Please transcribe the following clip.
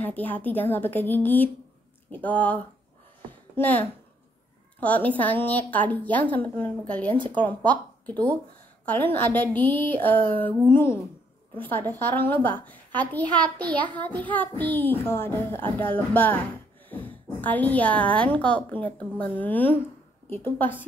Hati-hati jangan sampai kegigit gitu. Nah, kalau misalnya kalian sama teman-teman kalian sekelompok gitu, kalian ada di gunung, terus ada sarang lebah, hati-hati ya, hati-hati kalau ada lebah. Kalian kalau punya temen itu pasti.